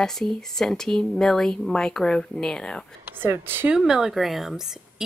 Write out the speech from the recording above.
Deci, centi, milli, micro, nano. So 2 milligrams.